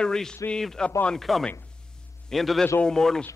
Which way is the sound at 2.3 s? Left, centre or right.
Centre.